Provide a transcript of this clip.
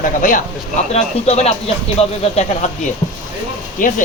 টাকা। ভাইয়া আপনারা খুলতে হবে না, আপনি জাস্ট এভাবে দেখেন হাত দিয়ে, ঠিক আছে?